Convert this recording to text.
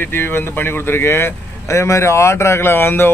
TV வந்து பண்ணி கொடுத்துருக்கு. அதே மாதிரி ஆட்ராக்கில் வந்து.